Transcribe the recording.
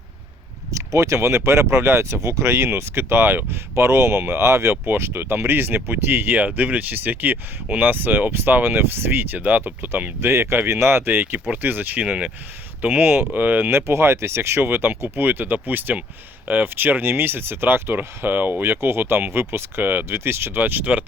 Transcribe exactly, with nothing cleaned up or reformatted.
Потім вони переправляються в Україну з Китаю паромами, авіапоштою. Там різні путі є, дивлячись, які у нас е, обставини в світі, да? Тобто там де яка війна, де які порти зачинені. Тому е, не пугайтесь, якщо ви там купуєте, допустим, е, в червні місяці трактор, е, у якого там випуск е, дві тисячі двадцять четвертого.